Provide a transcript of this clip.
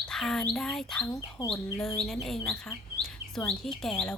ทานได้ทั้งผลเลยนั่นเองนะคะ ส่วนที่แก่แล้ว